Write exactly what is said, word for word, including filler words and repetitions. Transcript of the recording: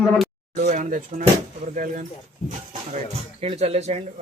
ఏమైనా తెచ్చుకున్నా కొబ్బరికాయలు కానీ? రైట్. నీళ్ళు చల్లేసేయండి.